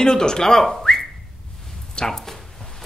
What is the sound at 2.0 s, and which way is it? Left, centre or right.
Speech, left.